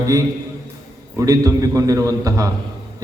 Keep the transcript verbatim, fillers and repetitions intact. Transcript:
ಉಡಿ ತುಂಬಿಕೊಂಡಿರುವಂತಹ.